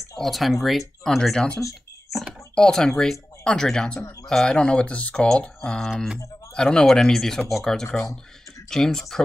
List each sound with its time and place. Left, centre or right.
0.2 s speech: centre
4.0 s speech: left
4.3 s speech: centre